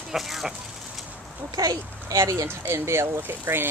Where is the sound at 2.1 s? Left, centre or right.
Right.